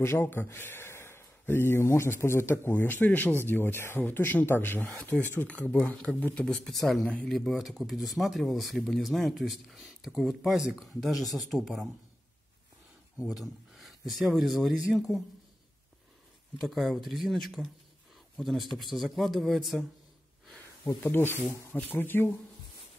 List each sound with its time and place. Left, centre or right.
0.0 s a man's voice: left
6.4 s speech: centre
13.4 s speech: centre
16.6 s speech: centre
18.7 s speech: centre
20.8 s speech: left